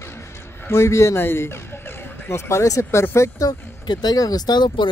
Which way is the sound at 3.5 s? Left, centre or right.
Left.